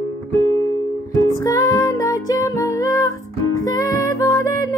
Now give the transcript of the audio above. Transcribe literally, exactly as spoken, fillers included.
Schijn dat je me lucht geeft wat ik.